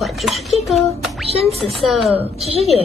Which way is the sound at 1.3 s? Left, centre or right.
Right.